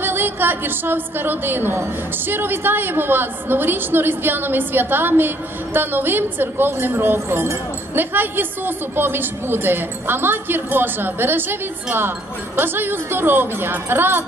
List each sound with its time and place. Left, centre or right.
0.0 s a woman's voice: right